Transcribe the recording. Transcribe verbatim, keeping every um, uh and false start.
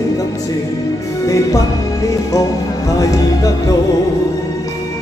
感情，你不稀罕太易得到。